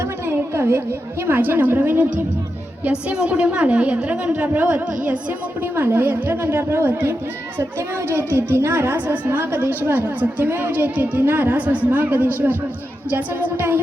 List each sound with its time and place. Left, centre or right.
0.3 s a sound: right
1.3 s a woman's voice: right
2.8 s a woman's voice: centre